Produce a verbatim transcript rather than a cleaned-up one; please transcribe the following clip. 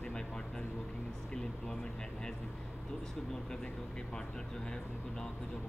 My partner is working in skill employment has been, तो इसको ignore कर दें क्योंकि पार्टनर जो है उनको ना कोई जॉब।